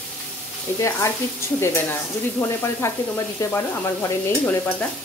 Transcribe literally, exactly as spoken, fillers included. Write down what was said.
এটা আর কিচ্ছু দেবে না। যদি ধনে পাতা থাকে তোমরা দিতে পারো, আমার ঘরে নেই ধনে পাতা।